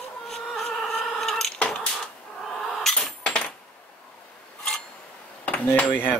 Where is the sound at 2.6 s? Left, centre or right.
Centre.